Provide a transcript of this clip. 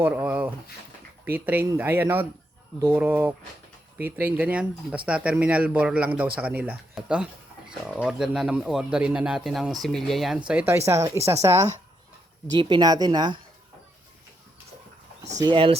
O P-train, ay ano, Duro P-train, ganyan. Basta terminal bore lang daw sa kanila. Ito. So orderin na natin ang similya yan. So ito isa sa GP natin ha. CL.